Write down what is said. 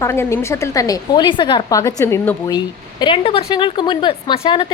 പറഞ്ഞ നിമിഷത്തിൽ തന്നെ പോലീസുകാർ പകച്ചു നിന്നുപോയി. 2 വർഷങ്ങൾക്ക് മുൻപ് ശ്മശാനത്തിൽ